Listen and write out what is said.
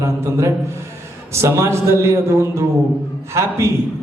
ಅಂತಂದರೆ ಸಮಾಜದಲ್ಲಿ ಅದು ಒಂದು ಹ್ಯಾಪಿ.